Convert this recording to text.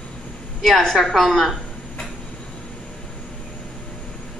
Yeah, sarcoma.